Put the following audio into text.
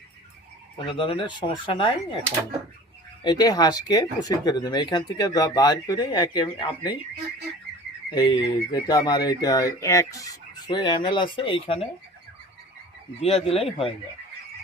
কোনো ধরনের সমস্যা নাই। এখন এটাই হাঁসকে পুশিং করে দেবেন। এইখান থেকে বাইর করে এক আপনি এই যেটা আমার এটা 100 ml আছে, এইখানে দিয়ে দিলেই হয়ে যায়।